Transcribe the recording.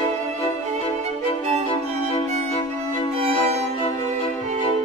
(no speech)